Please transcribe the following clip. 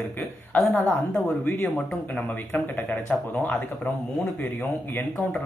இருக்கு. அதனால அந்த ஒரு வீடியோ மட்டும் நம்ம விக்ரம் கிட்ட கிடைச்சா போதும், அதுக்கப்புறம் 3 பேரையும் என்கவுண்டர்.